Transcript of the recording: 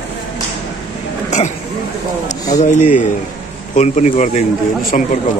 आज अहिले फोन पनि गर्दै हुन्थ्यो होइन, सम्पर्क।